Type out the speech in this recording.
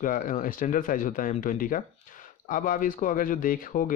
Standard size होता है M20 का। अब आप इसको अगर जो देखोगे।